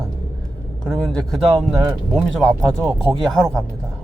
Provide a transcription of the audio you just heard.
그러면 이제 그 다음날 몸이 좀 아파도 거기에 하루 갑니다.